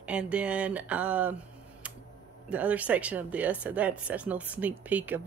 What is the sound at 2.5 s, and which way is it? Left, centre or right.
Speech, centre.